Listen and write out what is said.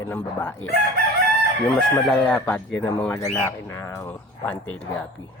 Yan ang babae. Yung mas malalapad, yan ang mga lalaki ng fantail guppy.